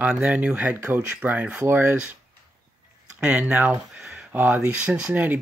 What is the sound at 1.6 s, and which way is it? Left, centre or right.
Speech, right.